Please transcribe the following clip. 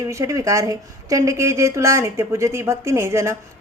षड्विकार हे. चंडिके जे तुला नित्य पूजती भक्तीने जन.